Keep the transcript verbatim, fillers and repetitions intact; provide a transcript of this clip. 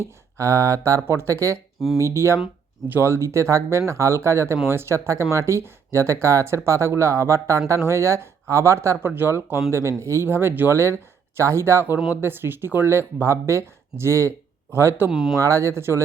তারপর থেকে মিডিয়াম জল দিতে থাকবেন, হালকা, যাতে ময়েশ্চার থাকে মাটি, যাতে গাছের পাতাগুলো আবার টান টান হয়ে যায়। আবার তারপর জল কম দেবেন। এইভাবে জলের চাহিদা ওর মধ্যে সৃষ্টি করলে ভাববে যে হয়তো মারা যেতে চলে।